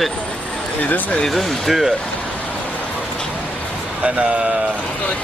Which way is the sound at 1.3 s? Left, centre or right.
Centre.